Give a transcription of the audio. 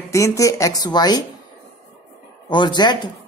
तीन थे, x, Y और जेड।